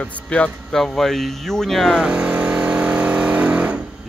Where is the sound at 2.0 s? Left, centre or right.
Centre.